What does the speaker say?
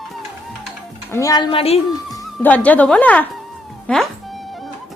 আমি আলমারির দরজা দেবো না? হ্যাঁ।